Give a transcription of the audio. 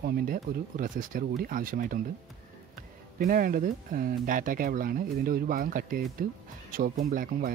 ഓമിന്റെ ഒരു റെസിസ്റ്റർ കൂടി ആവശ്യമായിട്ടുണ്ട്. പിന്നെ വേണ്ടത് ഡാറ്റ കേബിളാണ്. ഇതിന്റെ ഒരു ഭാഗം കട്ട് ചെയ്തിട്ട് ചുവപ്പും ബ്ലാക്കും.